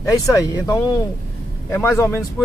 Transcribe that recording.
É isso aí. Então, é mais ou menos por